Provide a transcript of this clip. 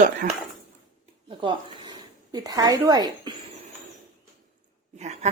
ค่ะ แล้วก็ ปิดท้ายด้วย นี่ค่ะผัก